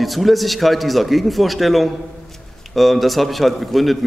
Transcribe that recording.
Die Zulässigkeit dieser Gegenvorstellung, das habe ich halt begründet.